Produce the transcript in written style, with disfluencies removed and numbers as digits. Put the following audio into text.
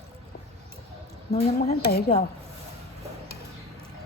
หนูยังบ่ทันไปจักเทื่อ